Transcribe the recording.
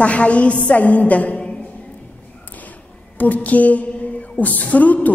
Raiz ainda, porque os frutos.